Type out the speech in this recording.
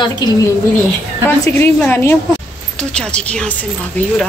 Cream भी नहीं है। कौन सी क्रीम लगानी है आपको? तो चाची के यहाँ से मैं आ गई हूँ।